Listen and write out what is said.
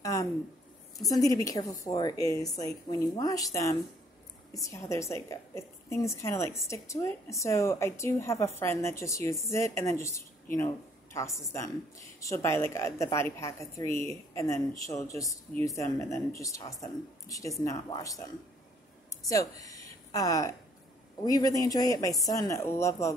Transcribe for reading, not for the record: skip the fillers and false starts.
Something to be careful for is like when you wash them, you see how there's like things kind of like stick to it. So I do have a friend that just uses it and then just, you know, tosses them. She'll buy like the bodypack of 3 and then she'll just use them and then just toss them. She does not wash them. So we really enjoy it. My son love, love,